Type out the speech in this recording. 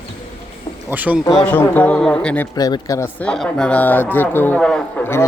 অসংখ্য অসংখ্য এখানে প্রাইভেট কার আছে। আপনারা যে কেউ এখানে।